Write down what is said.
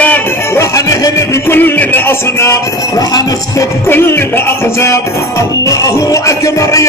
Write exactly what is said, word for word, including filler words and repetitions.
راح نهلب كل الأصنام، راح نسقط كل الأقزام. الله أكبر.